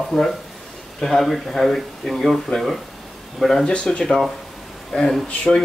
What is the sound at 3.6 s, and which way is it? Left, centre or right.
Speech, left.